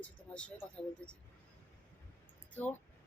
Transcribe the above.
তোমার সঙ্গে কথা বলতে চাই। তো।